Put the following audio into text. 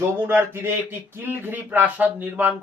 যমুনার তীরে একটি কিলঘিরি প্রাসাদ নির্মাণ।